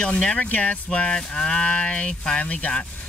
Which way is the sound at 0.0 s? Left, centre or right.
Left.